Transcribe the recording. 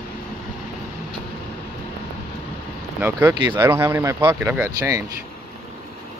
No cookies. I don't have any in my pocket. I've got change.